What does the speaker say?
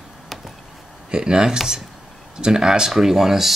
Hit next. It's going to ask where you want to